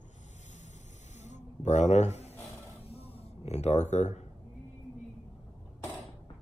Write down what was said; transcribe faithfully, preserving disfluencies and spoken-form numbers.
Browner and darker.